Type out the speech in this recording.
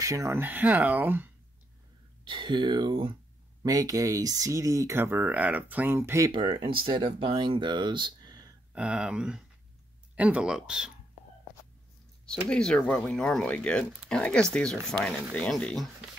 On how to make a CD cover out of plain paper instead of buying those envelopes. So these are what we normally get, and I guess these are fine and dandy.